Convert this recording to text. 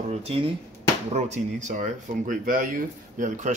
Rotini, sorry, from Great Value. We have the crushed